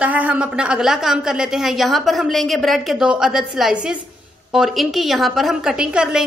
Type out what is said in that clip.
है हम अपना अगला काम कर लेते हैं। यहाँ पर हम लेंगे ब्रेड के 2 अदद स्लाइसेस और इनकी यहाँ पर हम कटिंग कर लेंगे।